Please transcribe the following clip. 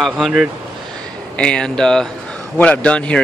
500, and what I've done here